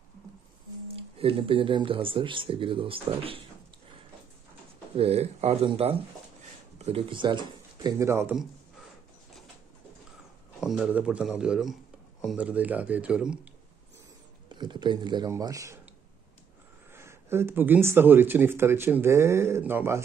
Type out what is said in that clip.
Hellim peynirlerim de hazır sevgili dostlar. Ve ardından böyle güzel peynir aldım. Onları da buradan alıyorum. Onları da ilave ediyorum. Böyle peynirlerim var. Evet, bugün sahur için, iftar için ve normal.